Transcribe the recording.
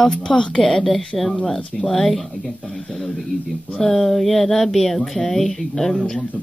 Pocket Edition Let's Play. I guess that makes it a little bit easier for us. So yeah, that'd be okay. And